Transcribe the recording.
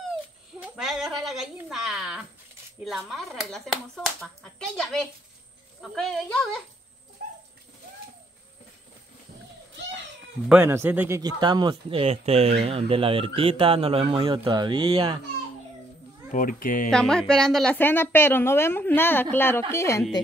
Voy a agarrar la gallina y la amarra y la hacemos sopa. Aquella vez. Aquella vez. Bueno, así es de que aquí estamos, de la Bertita, no lo hemos ido todavía. Porque estamos esperando la cena, pero no vemos nada claro aquí, gente.